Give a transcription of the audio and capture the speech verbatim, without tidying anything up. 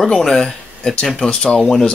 We're going to attempt to install Windows.